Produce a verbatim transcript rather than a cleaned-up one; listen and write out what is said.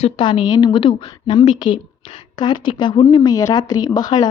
ಸುತ್ತಾನೆ ಎನ್ನುವುದು ನಂಬಿಕೆ. ಕಾರ್ತಿಕ ಹುಣ್ಣಿಮೆಯ ರಾತ್ರಿ ಬಹಳ.